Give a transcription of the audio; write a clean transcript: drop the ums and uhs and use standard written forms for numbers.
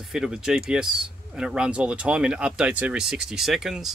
Fitted with GPS and it runs all the time and it updates every 60 seconds.